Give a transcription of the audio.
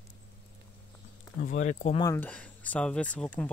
Vă recomand să vă cumpărați.